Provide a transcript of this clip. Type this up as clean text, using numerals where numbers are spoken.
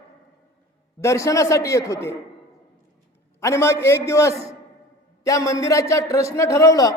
दर्शनासाठी येत होते. आणि मग एक दिवस त्या मंदिराच्या ट्रस्टनं ठरवलं.